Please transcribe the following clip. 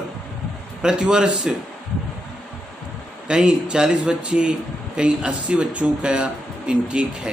प्रतिवर्ष कहीं 40 बच्चे, कहीं 80 बच्चों का इनटेक है।